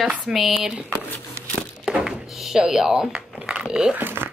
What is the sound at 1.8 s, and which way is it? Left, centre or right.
Thunk, centre.